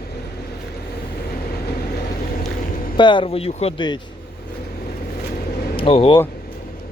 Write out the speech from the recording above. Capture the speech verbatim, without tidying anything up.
Первою ходить. Ого.